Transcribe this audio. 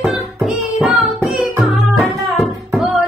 Hero की माला।